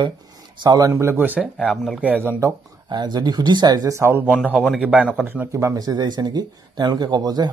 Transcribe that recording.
চাউল আনিবলৈ গৈছে, আপোনালোকে এজেণ্টক যদি সুধি চায় যে চাউল বন্ধ হ'ব নেকি বা এনেকুৱা ধৰণৰ কিবা মেছেজ আহিছে নেকি, তেওঁলোকে ক'ব যে।